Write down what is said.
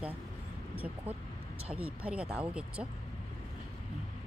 이제 곧 자기 이파리가 나오겠죠?